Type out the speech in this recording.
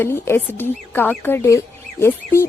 SD Kakade, SP.